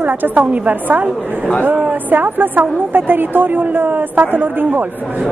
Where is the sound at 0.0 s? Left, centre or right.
Right.